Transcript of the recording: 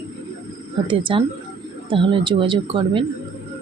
হতে চান তাহলে যোগাযোগ করবেন।